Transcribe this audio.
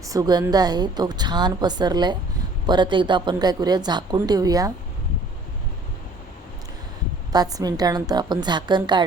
सुगंध आहे तो छान पसरला आहे. परत एकदा आपण काय करूया, झाकून ठेवूया. 5 मिनिटानंतर आपण झाकण काढ.